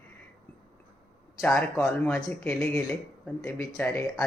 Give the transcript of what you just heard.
चार कॉल माझे केले गेले, पण ते बिचारे.